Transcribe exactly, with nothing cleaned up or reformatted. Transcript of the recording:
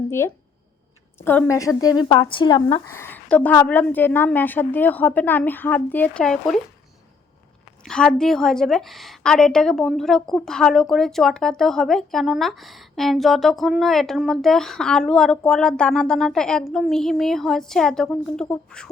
দিয়ে, কারণ ম্যাশার দিয়ে আমি পাচ্ছিলাম না। তো ভাবলাম যে না, ম্যাশার দিয়ে হবে না, আমি হাত দিয়ে ট্রাই করি, হাত দিয়ে হয়ে যাবে। আর এটাকে বন্ধুরা খুব ভালো করে চটকাতে হবে, কেননা যতক্ষণ না এটার মধ্যে আলু আর কলার দানা দানাটা একদম মিহি মিহি হচ্ছে এতক্ষণ কিন্তু খুব।